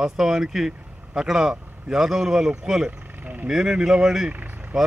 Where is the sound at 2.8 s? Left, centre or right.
Right.